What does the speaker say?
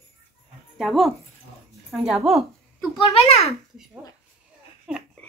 যাবো, আমি যাবো। তুই পড়বে না? না।